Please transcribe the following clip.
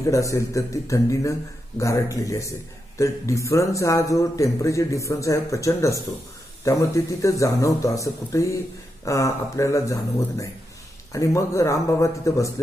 असेल तर ती थंडीनं गारटलेली असेल. तर डिफरन्स हा जो टेम्परेचर डिफरन्स आहे प्रचंड असतो, त्यामुळे ते तिथं जाणवतं, असं कुठेही आपल्याला जाणवत नाही. आणि मग रामबाबा तिथं बसले.